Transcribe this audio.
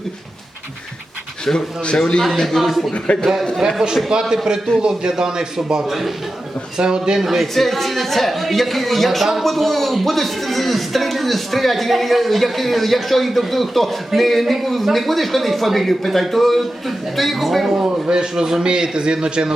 Ще олію не беруть, поки. Треба шукати притулок для даних собак. Це один вихід. Якщо будуть стріляти, якщо хто не будеш ходити фамілію питати, то їх уберуть. Ну, ви ж розумієте, згідно чинного.